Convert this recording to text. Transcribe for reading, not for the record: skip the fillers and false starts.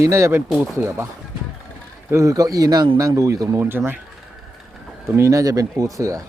นี่น่าจะเป็นปูเสือปะ ก็คือเก้าอี้นั่งนั่งดูอยู่ตรงนู้นใช่ไหม ตรงนี้น่าจะเป็นปูเสือ